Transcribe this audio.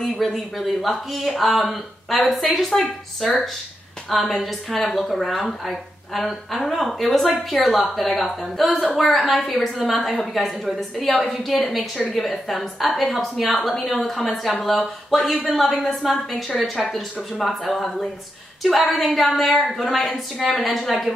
Really, really lucky. I would say just like search and just kind of look around. I don't know. It was like pure luck that I got them. Those were my favorites of the month. I hope you guys enjoyed this video. If you did, make sure to give it a thumbs up. It helps me out. Let me know in the comments down below what you've been loving this month. Make sure to check the description box. I will have links to everything down there. Go to my Instagram and enter that giveaway.